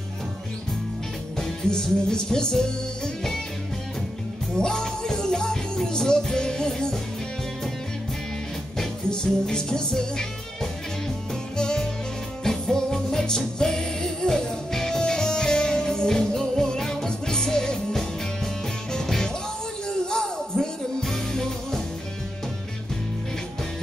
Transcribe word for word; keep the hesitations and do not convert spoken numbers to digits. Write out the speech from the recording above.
Kissing is kissing. All your loving is loving. Kissing is kissing. Before I met you, baby, you know what I was missing. All your love, pretty mama.